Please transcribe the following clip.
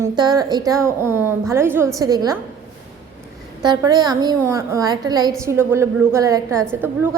তার এটা ভালোই জ্বলছে দেখলাম। তারপরে আমি আরেকটা লাইট ছিল, বললো ব্লু কালার একটা আছে, তো ব্লু।